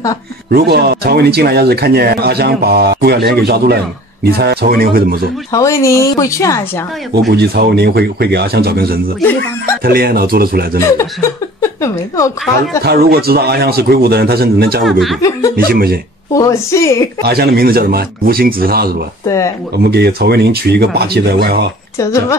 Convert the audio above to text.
如果曹蔚宁进来要是看见阿香把顾小莲给抓住了，你猜曹蔚宁会怎么做？曹蔚宁会劝阿香。我估计曹蔚宁会给阿香找根绳子。他恋爱脑做得出来，真的。没那么夸张。他如果知道阿香是鬼谷的人，他甚至能加入鬼谷，你信不信？我信。阿香的名字叫什么？无心自杀是吧？对。我们给曹蔚宁取一个霸气的外号，叫什么？